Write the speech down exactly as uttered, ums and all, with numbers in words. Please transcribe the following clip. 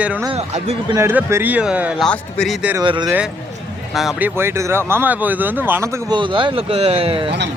தேர் ஒன்று, அதுக்கு பின்னாடி தான் பெரிய லாஸ்ட் பெரிய தேர் வருது. நாங்கள் அப்படியே போயிட்டு இருக்கிறோம். மாமா, இப்போ இது வந்து வனத்துக்கு போகுதா இல்லை?